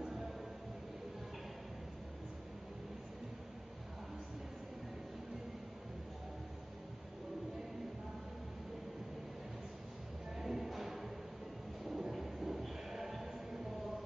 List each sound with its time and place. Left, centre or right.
10.3 s music: centre
11.8 s vehicle: centre
12.6 s a sound: centre